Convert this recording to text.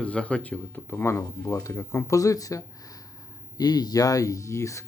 Захотіли. Тобто в мене от була така композиція, і я її